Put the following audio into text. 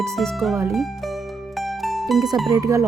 తీసుకోవాలి. ఇంక సపరేట్గా.